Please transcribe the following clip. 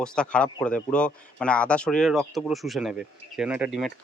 অবস্থা খারাপ করে দেবে, পুরো মানে আধা শরীরের রক্ত পুরো শুষে নেবে। সেজন্য এটা ডিমের।